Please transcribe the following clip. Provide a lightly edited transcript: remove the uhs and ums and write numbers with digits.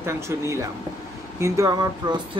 নিলাম, কিন্তু আমার প্রস্থ।